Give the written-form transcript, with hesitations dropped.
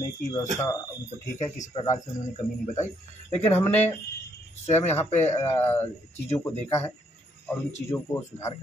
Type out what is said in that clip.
की व्यवस्था उनको ठीक है, किसी प्रकार से उन्होंने कमी नहीं बताई। लेकिन हमने स्वयं यहाँ पे चीज़ों को देखा है और उन चीज़ों को सुधार।